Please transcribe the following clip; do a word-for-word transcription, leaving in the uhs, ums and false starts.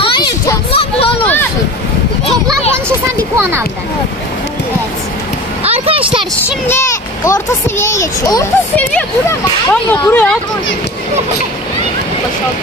Hayır, toplam puan olsun. Toplam puan işte sen bir puan aldın. Evet. Arkadaşlar şimdi orta seviyeye geçiyoruz. Orta seviye bura mı? Kanka buraya at.